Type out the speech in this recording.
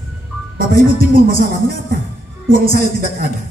Bapak Ibu, timbul masalah, mengapa uang saya tidak ada?